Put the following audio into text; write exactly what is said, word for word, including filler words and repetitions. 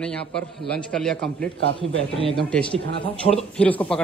यहाँ पर लंच कर लिया कंप्लीट, काफ़ी बेहतरीन एकदम टेस्टी खाना था। छोड़ दो फिर उसको पकड़।